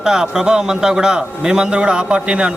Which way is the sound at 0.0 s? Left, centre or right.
Centre.